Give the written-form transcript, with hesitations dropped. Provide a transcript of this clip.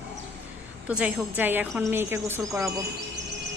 তো যাই হোক, যাই এখন মেয়েকে গোসল করাবো।